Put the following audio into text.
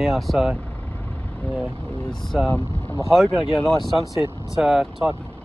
Now, so yeah, it is, I'm hoping I get a nice sunset type.